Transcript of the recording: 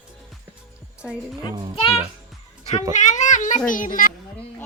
Super.